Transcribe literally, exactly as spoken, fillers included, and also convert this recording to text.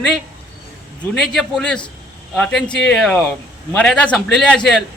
जुने जुने जे पोलीस अ, त्यांची अ, मर्यादा संपलेली असेल.